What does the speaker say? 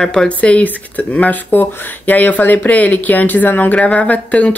Pode ser isso que machucou. E aí eu falei pra ele que antes eu não gravava tanto.